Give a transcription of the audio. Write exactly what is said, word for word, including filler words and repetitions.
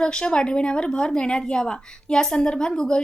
वृक्ष वाढविण्यावर भर देण्यात यावा. या संदर्भात गुगल.